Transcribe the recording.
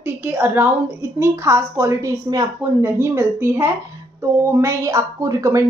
के अराउंड। इतनी खास क्वालिटी इसमें आपको नहीं मिलती है, तो मैं ये आपको रिकमेंड।